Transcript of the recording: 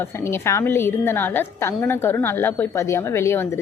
நீங்கள் ஃபேமிலியில் இருந்தனால தங்கின கரு நல்லா போய் பதியாமல் வெளியே வந்துருச்சு.